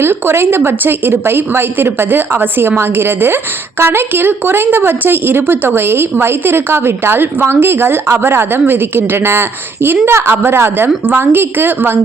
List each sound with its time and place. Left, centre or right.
0.0 s a woman's voice: right